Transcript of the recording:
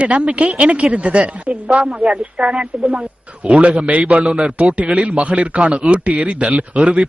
நம்பிக்கை எனக்கு இருந்தது. உலக மெய்வல்லுநர் போட்டிகளில் மகளிருக்கான ஈட்டி எறிதல் இறுதிப்